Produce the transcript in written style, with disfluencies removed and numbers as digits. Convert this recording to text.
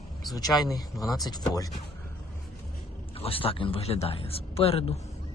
Звичайний 12 вольт. Ось так він виглядає спереду.